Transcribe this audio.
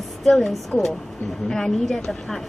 Still in school, and I needed the platform.